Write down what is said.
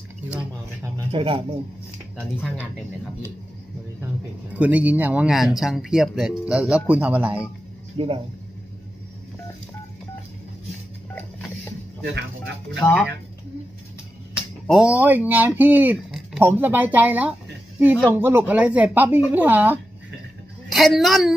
พี่ว่างมาไหมครับนะ ใช่ถามมึง ตอนนี้ช่างงานเต็มเลยครับพี่ ตอนนี้ช่างติดนะ คุณได้ยินอย่างว่างานช่างเพียบเลย แล้วคุณทำอะไร อยู่ไหน จะถามผมครับคุณ เพราะ โอ้ยงานพี่ผมสบายใจแล้ว พี่ส่งสรุปอะไรเสร็จปั๊บไม่มีปัญหาแคนนอน